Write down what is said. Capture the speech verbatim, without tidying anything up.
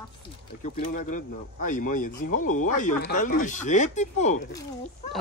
É que o pneu não é grande, não. Aí, mãe, desenrolou. Aí, ó, inteligente, pô.